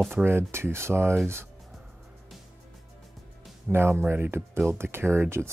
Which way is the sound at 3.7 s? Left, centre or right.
Right.